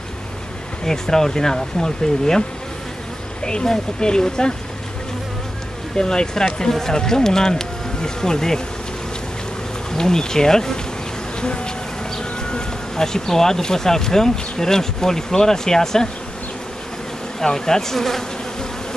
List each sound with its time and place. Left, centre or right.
0.8 s speech: centre
3.6 s speech: left
5.9 s speech: left
9.9 s speech: centre
11.4 s speech: left
17.4 s insect: centre